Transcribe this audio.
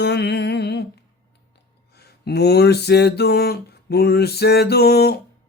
물새도.